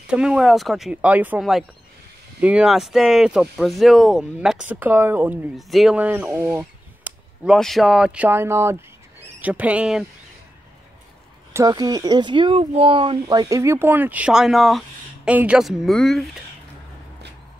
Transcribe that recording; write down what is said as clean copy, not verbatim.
Tell me where else country are you from, like the United States or Brazil or Mexico or New Zealand or Russia, China, Japan, Turkey. If you're born in China and you just moved,